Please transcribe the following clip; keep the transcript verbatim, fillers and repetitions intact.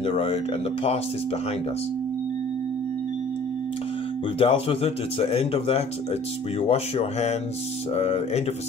The road, and the past is behind us. We've dealt with it. It's the end of that. It's you wash your hands, uh, end of a